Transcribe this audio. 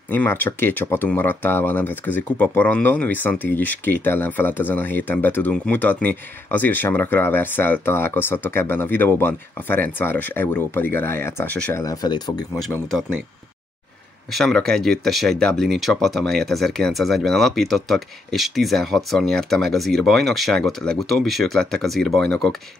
Immár csak két csapatunk maradt állva a nemzetközi kupaporondon, viszont így is két ellenfelet ezen a héten be tudunk mutatni. Az ír Shamrock Rovers-szel találkozhattok ebben a videóban, a Ferencváros Európa Liga rájátszásos ellenfelét fogjuk most bemutatni. A Shamrock együttese egy dublini csapat, amelyet 1940 alapítottak, és 16-szor nyerte meg az ír bajnokságot, legutóbb is ők lettek az ír bajnokok.